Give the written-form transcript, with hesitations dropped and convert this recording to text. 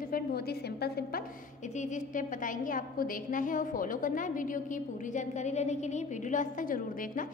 Friend बहुत ही simple simple easy easy step बताएंगे, आपको देखना है और फॉलो करना है। वीडियो की पूरी जानकारी लेने के लिए वीडियो लास्ट तक जरूर देखना।